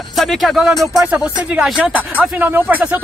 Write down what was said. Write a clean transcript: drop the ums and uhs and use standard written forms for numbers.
Sabe que agora, meu parça, você vira janta. Afinal, meu parça, se eu tô